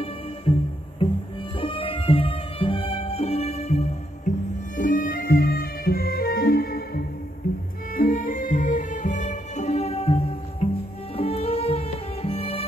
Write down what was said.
(no speech)